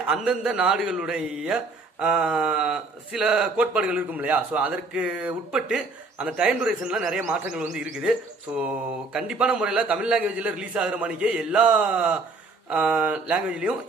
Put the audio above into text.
அந்தந்த நாடுகளுடைய சில கோட்பாடுகள் இருக்கும் இல்லையா? ஸோ அதற்கு உட்பட்டு அந்த டைம் டியூரேஷன்ல நிறைய மாற்றங்கள் வந்து இருக்குது. ஸோ கண்டிப்பான முறையில் தமிழ் லாங்குவேஜில் ரிலீஸ் ஆகிற மணிக்கே எல்லா லாங்குவேஜ்லையும்.